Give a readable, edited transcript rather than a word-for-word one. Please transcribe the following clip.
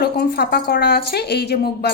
ওরকম ফাঁপা করা আছে। এই যে মুখ।